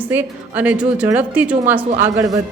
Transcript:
અને જો ઝડપથી ચોમાસું આગળ.